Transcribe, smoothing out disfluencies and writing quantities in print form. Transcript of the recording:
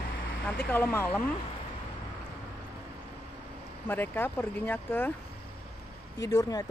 Nanti kalau malam mereka perginya ke tidurnya itu.